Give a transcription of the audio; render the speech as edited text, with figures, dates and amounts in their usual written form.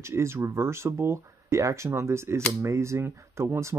Which is reversible. The action on this is amazing. The one small